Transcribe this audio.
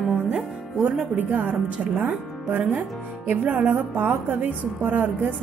நம்ம வந்து உருண்டை பிடிக்க ஆரம்பிச்சிடலாம். பாருங்கள் எவ்வளோ அழகாக பார்க்கவே சூப்பராக இருக்குது.